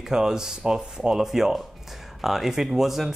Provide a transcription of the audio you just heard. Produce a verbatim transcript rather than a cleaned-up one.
Because of all of y'all. Uh, if it wasn't